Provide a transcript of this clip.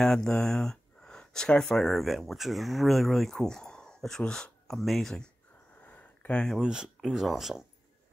Had the Skyfire event, which was really, really cool, which was amazing. Okay, it was awesome.